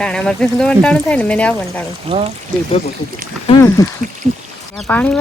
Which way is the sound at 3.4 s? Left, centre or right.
Centre.